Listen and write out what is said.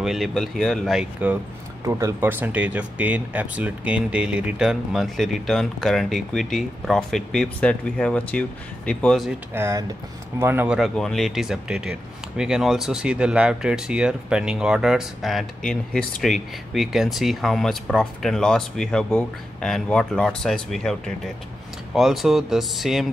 Available here, like total percentage of gain, absolute gain, daily return, monthly return, current equity, profit pips that we have achieved, deposit, and 1 hour ago only it is updated. We can also see the live trades here, pending orders, and in history we can see how much profit and loss we have booked and what lot size we have traded. Also the same.